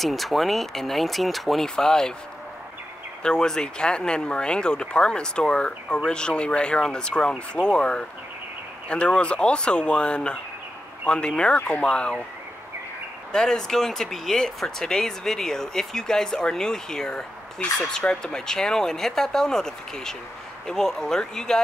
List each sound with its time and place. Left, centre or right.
0.0 s speech: centre
3.2 s speech: centre
13.3 s speech: centre